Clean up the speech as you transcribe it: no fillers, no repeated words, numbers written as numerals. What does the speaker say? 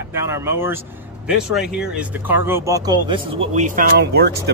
Down our mowers. This right here is the CargoBuckle. This is what we found works the